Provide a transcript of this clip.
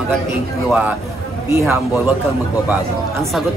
Thank you ah. Be humble, huwag kang magbabago. Ang sagot